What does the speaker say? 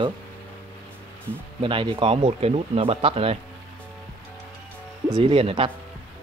Bên này thì có một cái nút bật tắt ở đây, dí liền để tắt.